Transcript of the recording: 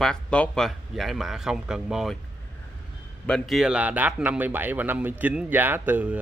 Phát tốt và giải mã không cần mồi. Bên kia là DAC 57 và 59, giá từ.